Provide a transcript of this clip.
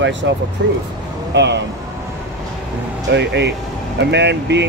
Thyself approved. A man being